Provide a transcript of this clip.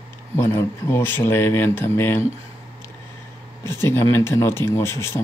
Bueno, el Plus se lee bien también. Prácticamente no tiene uso esta.